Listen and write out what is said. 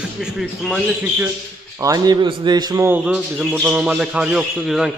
Üşütmüş büyük ihtimalle çünkü ani bir ısı değişimi oldu. Bizim burada normalde kar yoktu. Birden